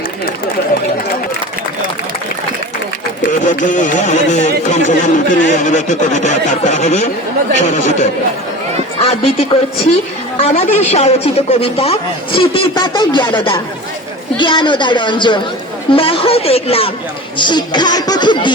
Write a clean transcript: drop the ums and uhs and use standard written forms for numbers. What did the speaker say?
এই পর্যায়ে আমাদের পঞ্চবর্ণকে নিয়ে আমাদের একটা কবিতা পাঠ করা হবে স্বরচিত। আবৃত্তি করছি আমাদের স্বরচিত কবিতা স্মৃতির পাতায় জ্ঞানদা। জ্ঞানদা রঞ্জন, মহৎ এক নাম, শিক্ষার পথে।